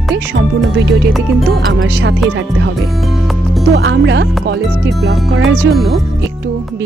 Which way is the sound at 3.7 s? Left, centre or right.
Right.